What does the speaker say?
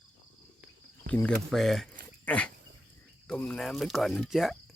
กินกาแฟ อ่ะ ต้มน้ำไปก่อนนะจ๊ะ